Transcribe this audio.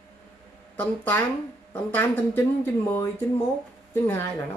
88, 88, 89, 90, 91, 92 là nó.